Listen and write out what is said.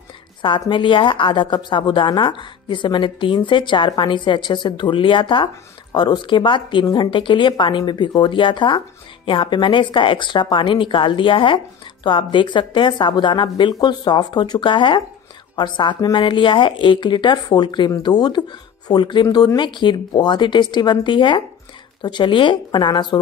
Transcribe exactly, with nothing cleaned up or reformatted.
साथ में लिया है आधा कप साबूदाना, जिसे मैंने तीन से चार पानी से अच्छे से धुल लिया था और उसके बाद तीन घंटे के लिए पानी में भिगो दिया था। यहाँ पे मैंने इसका एक्स्ट्रा पानी निकाल दिया है। तो आप देख सकते हैं साबूदाना बिल्कुल सॉफ्ट हो चुका है। और साथ में मैंने लिया है एक litre full cream दूध। फुल क्रीम दूध में खीर बहुत ही टेस्टी बनती है। तो चलिए बनाना शुरू।